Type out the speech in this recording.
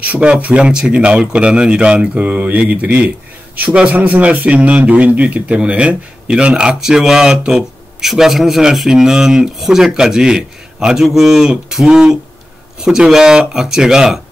추가 부양책이 나올 거라는 이러한 그 얘기들이 추가 상승할 수 있는 요인도 있기 때문에 이런 악재와 또 추가 상승할 수 있는 호재까지 아주 그 두 호재와 악재가